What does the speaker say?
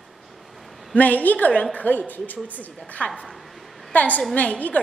每一个人可以提出自己的看法，但是每一个。